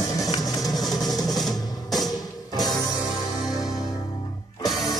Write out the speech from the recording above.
(no speech)